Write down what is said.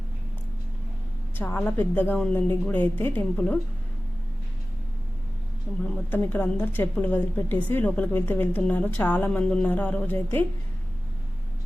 చాలా పెద్దగా ఉందండి గుడి అయితే, టెంపుల్ మొత్తం. ఇక్కడ అందరు చెప్పులు వదిలిపెట్టేసి లోపలికి వెళ్తున్నారు. చాలా మంది ఉన్నారు ఆ రోజైతే.